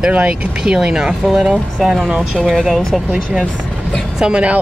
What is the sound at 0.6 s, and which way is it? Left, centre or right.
Speech, centre.